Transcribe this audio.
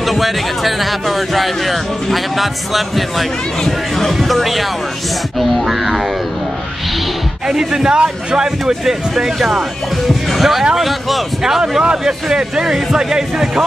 The wedding, a 10.5 hour drive here. I have not slept in like 30 hours. And he did not drive into a ditch, thank God. No, Alan, we got close. Alan Robb yesterday at dinner, he's like, yeah, he's gonna call.